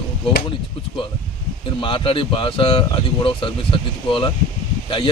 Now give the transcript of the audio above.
గౌరవం ఇచ్చిపుచ్చుకోవాలి. మీరు మాట్లాడే భాష అది కూడా ఒకసారి మీరు సర్దిద్దుకోవాలా.